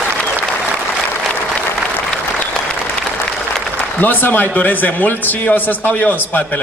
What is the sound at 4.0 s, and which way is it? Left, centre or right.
A man's voice, left.